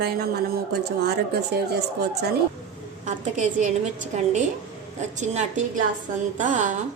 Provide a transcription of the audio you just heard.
అయినా మనము కొంచెం ఆరోగ్యం సేవ్ చేసుకోవచ్చని అర్ధ కేజీ ఎండుమిర్చికండి చిన్న టీ గ్లాస్ అంతా.